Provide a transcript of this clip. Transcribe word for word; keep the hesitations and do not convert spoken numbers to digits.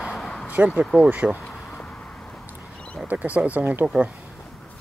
В чем прикол еще? Это касается не только.